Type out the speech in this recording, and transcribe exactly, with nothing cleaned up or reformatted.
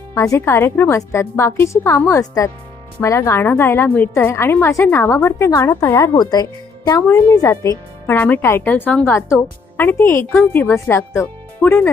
माझे कार्यक्रम असतात, बाकीची कामं असतात. मला गाणं गायला मिळतंय आणि माझ्या नावावर ते गाणं तयार होतंय, त्यामुळे मी जाते. पण आम्ही टायटल सॉन्ग गातो आणि ते एकच दिवस लागतं. पुढे.